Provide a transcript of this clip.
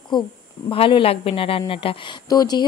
খুব ভালো লাগবে না রান্নাটা। তো যেহেতু